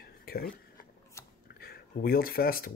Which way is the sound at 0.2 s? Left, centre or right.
Left.